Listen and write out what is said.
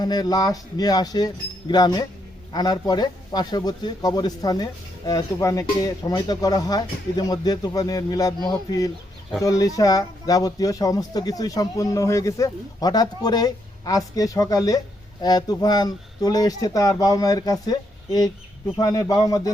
তুফানের লাশ নিয়ে আসে গ্রামে, আনার পরে পার্শ্ববর্তী কবরস্থানে তুফানকে সমাহিত করা হয়। ইতিমধ্যে তুফানের মিলাদ মাহফিল, চল্লিশা যাবতীয় সমস্ত কিছুই সম্পূর্ণ হয়ে গেছে। হঠাৎ করে আজকে সকালে তুফান চলে এসছে তার বাবা মায়ের কাছে। এই তুফানের বাবা মাদের।